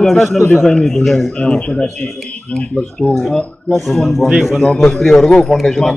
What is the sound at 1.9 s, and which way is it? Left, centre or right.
Speech, centre.